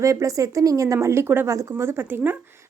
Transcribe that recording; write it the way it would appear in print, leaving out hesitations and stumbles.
கருவேப்பிலை சேர்த்து நீங்கள் இந்த மல்லி கூட வதக்கும்போது பார்த்திங்கன்னா